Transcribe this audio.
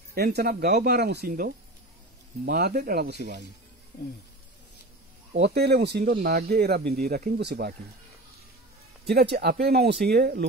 En chanab gau bara musing do Maded era bu sebai. Ote le musing do Nage era Bindi era king bu seba kin. China chi ape ma musinge.